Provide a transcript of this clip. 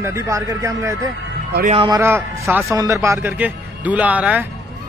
नदी पार करके हम गए थे और यहाँ हमारा सात समंदर पार करके दूल्हा आ रहा है।